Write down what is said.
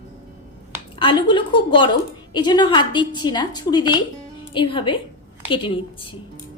আলুগুলো খুব গরম, এই জন্য হাত দিচ্ছি না, ছুরি দিয়েই এইভাবে কেটে নিচ্ছি।